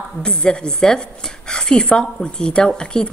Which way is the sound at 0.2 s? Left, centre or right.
Centre.